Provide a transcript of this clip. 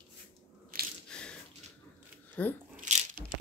Huh?